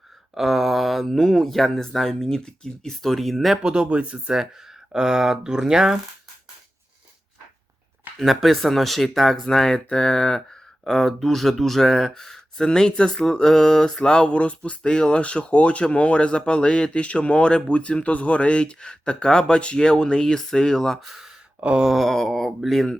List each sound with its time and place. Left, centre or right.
0.3 s speech: centre
3.6 s speech: right
4.9 s speech: centre
8.2 s speech: centre
9.5 s speech: centre
21.0 s speech: centre
21.6 s a sound: right
21.8 s speech: centre